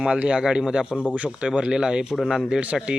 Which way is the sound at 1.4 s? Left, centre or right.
Centre.